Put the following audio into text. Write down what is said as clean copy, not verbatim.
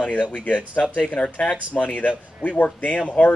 Money that we get. Stop taking our tax money that we work damn hard.